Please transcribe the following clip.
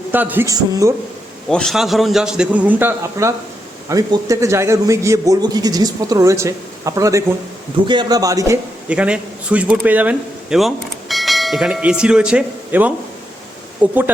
অত্যাধিক সুন্দর, অসাধারণ। জাস্ট দেখুন রুমটা আপনারা, আমি প্রত্যেকটা জায়গায় রুমে গিয়ে বলবো কী কী জিনিসপত্র রয়েছে। আপনারা দেখুন, ঢুকে আপনারা বাঁদিকে এখানে সুইচ বোর্ড পেয়ে যাবেন এবং এখানে এসি রয়েছে এবং ওপরটা।